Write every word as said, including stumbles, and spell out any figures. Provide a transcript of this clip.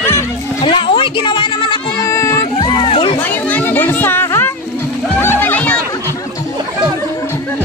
Hala, oy, ginawa naman akong bul bulsahan.